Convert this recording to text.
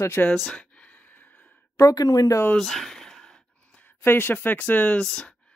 Such as broken windows, fascia fixes,